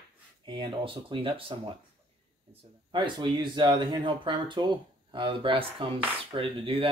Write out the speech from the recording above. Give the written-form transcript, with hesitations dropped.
and also cleaned up somewhat. All right, so we use the handheld primer tool. The brass comes ready to do that.